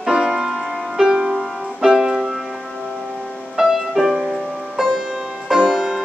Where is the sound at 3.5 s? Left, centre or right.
Centre.